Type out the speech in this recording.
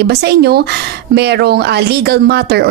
Iba sa inyo, merong legal matter.